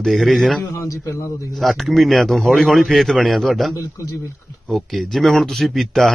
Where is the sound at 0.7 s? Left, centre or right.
Left.